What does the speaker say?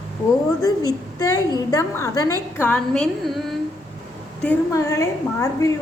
ஓது வித்த இடம் அதனைக் காண்மின். திருமகளை மார்பில்.